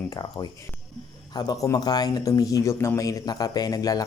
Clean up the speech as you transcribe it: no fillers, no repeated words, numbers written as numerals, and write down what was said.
Kahoy. Habang kumakain at humihigop ng mainit na kape ay naglalakad.